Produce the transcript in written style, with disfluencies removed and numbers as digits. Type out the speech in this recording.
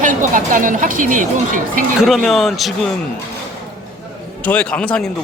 할 것 같다는 확신이 조금씩 생기는. 그러면 지금 저의 강사님도.